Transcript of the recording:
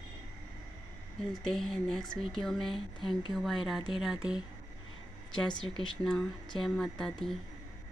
मिलते हैं next video में। Thank you, bye, Radhe Radhe, जय श्री कृष्णा, जय माता दी।